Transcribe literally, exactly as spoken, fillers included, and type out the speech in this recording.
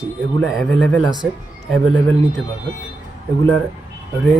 এগুলো অ্যাভেলেবেল আছে, অ্যাভেলেবেল নিতে পারবেন। এগুলার রেঞ্জ।